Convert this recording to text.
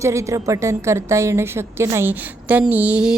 चरित्र पठण करता येणं शक्य नाही त्यांनी.